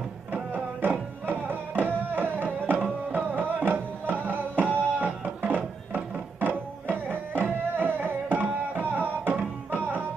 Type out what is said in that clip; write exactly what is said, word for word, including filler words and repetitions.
(no speech)